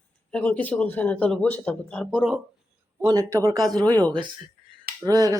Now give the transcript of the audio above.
এখন কিছুক্ষণ ফ্যানের তলে বসে থাকবো, তারপরও অনেকটা আবার কাজ রয়েও গেছে।